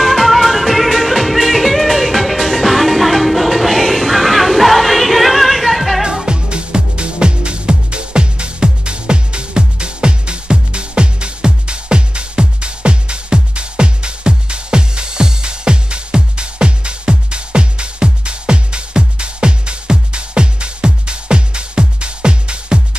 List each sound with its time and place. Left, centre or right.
0.0 s music: centre
6.2 s music: right